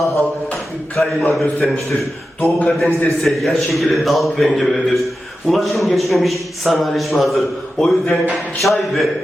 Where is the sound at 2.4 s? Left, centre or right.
Left.